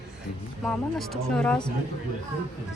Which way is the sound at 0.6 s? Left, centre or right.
Centre.